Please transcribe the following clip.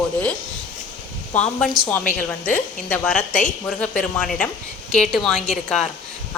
போது பாம்பன் சுவாமிகள் இந்த வரத்தை முருகப்பெருமானிடம் கேட்டு வாங்கியிருக்கார்.